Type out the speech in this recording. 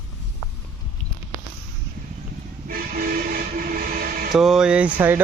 তো এই সাইডে।